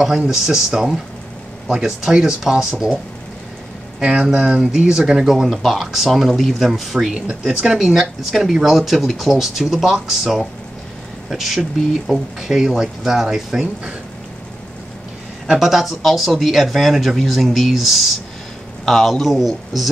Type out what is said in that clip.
Behind the system, like as tight as possible. And then these are going to go in the box, so I'm going to leave them free. It's going to be relatively close to the box, so that should be okay like that, I think. But that's also the advantage of using these little